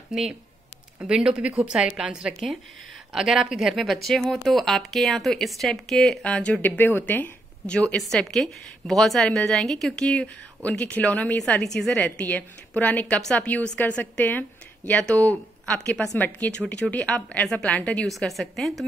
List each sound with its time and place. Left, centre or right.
0.1 s a woman's voice: centre
6.2 s a woman's voice: left
6.6 s a woman's voice: left
7.6 s a woman's voice: left
8.1 s a woman's voice: centre
10.1 s a woman's voice: left
11.5 s a woman's voice: centre
12.0 s a woman's voice: left
13.1 s a woman's voice: centre
13.7 s a woman's voice: left
15.0 s a woman's voice: left
16.5 s a woman's voice: left
18.0 s speech: centre